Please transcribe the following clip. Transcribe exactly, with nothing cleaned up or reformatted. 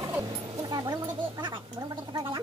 Burung mungkin di kona, burung mungkin.